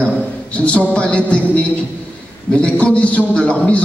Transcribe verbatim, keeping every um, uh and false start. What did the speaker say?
Ce ne sont pas les techniques, mais les conditions de leur mise.